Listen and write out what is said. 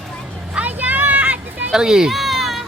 Ayah, Lagi.